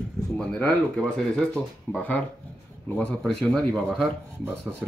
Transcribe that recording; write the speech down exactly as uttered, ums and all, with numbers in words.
Su maneral lo que va a hacer es esto, bajar. Lo vas a presionar y va a bajar. Vas a hacer